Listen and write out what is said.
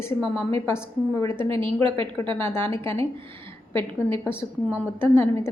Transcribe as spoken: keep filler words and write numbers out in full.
మా మమ్మీ పసుపు కుంకుమ పెడుతుంటే నేను కూడా పెట్టుకుంటాను దానికని పెట్టుకుంది పసుపు కుంకుమ మొత్తం దాని మీద.